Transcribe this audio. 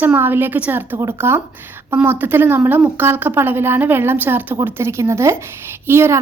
മാവിലേക്ക് ചേർത്ത് കൊടുക്കാം. അപ്പം മൊത്തത്തിൽ നമ്മൾ 3/4 കപ്പ് അളവിലാണ് വെള്ളം ചേർത്ത് കൊടുത്തിരിക്കുന്നത്. ഈ ഒരു